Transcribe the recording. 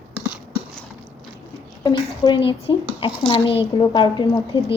Mix করে নিয়েছি। এখন আমি এগুলো পাউরুটির মধ্যে দিয়ে।